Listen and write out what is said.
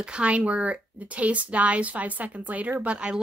The kind where the taste dies 5 seconds later, but I